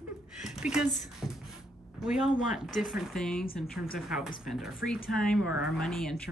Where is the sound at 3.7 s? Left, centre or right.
Left.